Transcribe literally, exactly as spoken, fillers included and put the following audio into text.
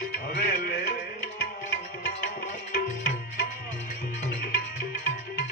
હવે લે.